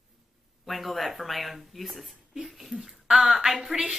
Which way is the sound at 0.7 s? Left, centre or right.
Centre.